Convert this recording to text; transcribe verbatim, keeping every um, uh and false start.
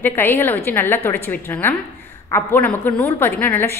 கைகளை வச்சு நல்லா தொடச்சி விட்டுருங்க. அப்போது நமக்கு நூல் பார்த்திங்கன்னா நல்லா.